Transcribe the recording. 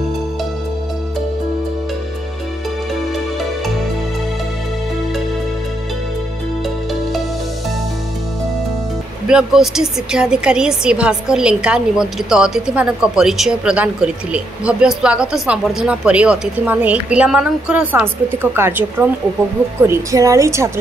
Block ଗୋଷ୍ଠୀ ଶିକ୍ଷାଧିକାରୀ ଶ୍ରୀ ଭାସ୍କର ଲେଙ୍କା ନିମନ୍ତ୍ରିତ ଅତିଥିମାନଙ୍କ ପରିଚୟ ପ୍ରଦାନ କରିଥିଲେ। ଭବ୍ୟ ସ୍ୱାଗତ ସମ୍ବର୍ଦ୍ଧନା ପରେ ଅତିଥିମାନେ ପିଲାମାନଙ୍କର ସାଂସ୍କୃତିକ କାର୍ଯ୍ୟକ୍ରମ ଉପଭୋଗ କରି ଖେଳାଳି ଛାତ୍ର।